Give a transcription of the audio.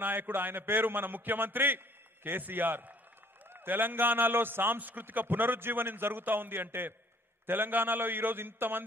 నాయకుడు, ఆయన పేరు మన ముఖ్యమంత్రి కేసీఆర్. తెలంగాణలో సాంస్కృతిక పునరుజ్జీవనం జరుగుతూ ఉంది అంటే, తెలంగాణలో ఈరోజు ఇంతమంది.